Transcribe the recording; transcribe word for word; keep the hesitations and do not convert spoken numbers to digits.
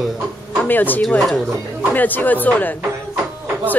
他没有机会了，没有机会做人。所